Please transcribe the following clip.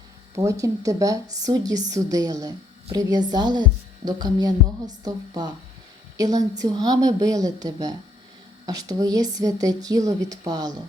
Потім тебе судді судили, прив'язали до кам'яного стовпа і ланцюгами били тебе, аж твоє святе тіло відпало.